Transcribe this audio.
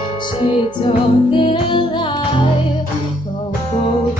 Shades of their life.